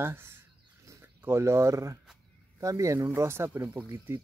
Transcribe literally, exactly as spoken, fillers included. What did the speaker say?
Color también un rosa, pero un poquitito.